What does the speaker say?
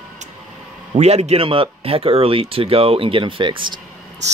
We had to get them up hecka early to go and get them fixed.